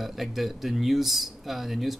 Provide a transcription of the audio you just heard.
Like the news.